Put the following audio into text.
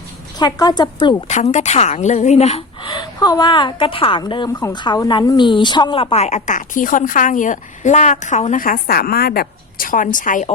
แคทก็จะปลูกทั้งกระถางเลยนะ เพราะว่ากระถางเดิมของเขานั้นมีช่องระบายอากาศที่ค่อนข้างเยอะ รากเขานะคะ สามารถแบบชอนชัย